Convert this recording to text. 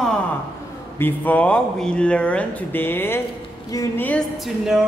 Before we learn today, you need to know.